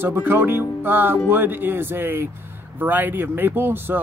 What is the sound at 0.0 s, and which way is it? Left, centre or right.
Speech, right.